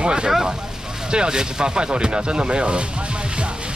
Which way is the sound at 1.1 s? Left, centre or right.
Right.